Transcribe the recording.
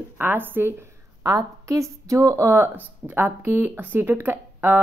आज से आपके जो आपकी सीटेट का।